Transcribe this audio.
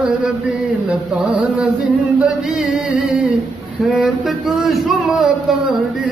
ربي لتان زندگی خیر دې کړ شو ما تا.